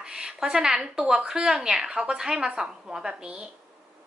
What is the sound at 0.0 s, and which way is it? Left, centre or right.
A woman's voice, centre.